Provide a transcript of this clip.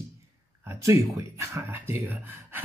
啊，坠毁啊，这个。